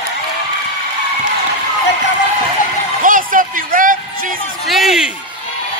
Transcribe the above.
Call something, ref! Jesus Christ!